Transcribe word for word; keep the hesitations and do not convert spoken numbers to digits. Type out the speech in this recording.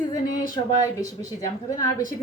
সিজনে সবাই বেশি বেশি জাম খাবেন, আর বেশি।